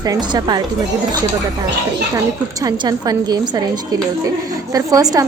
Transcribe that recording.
फ्रेंड्सच्या पार्टीमध्ये दृश्य बघत आहात. तर इथं आम्ही खूप छान छान fun games arrange केले होते. तर फर्स्ट.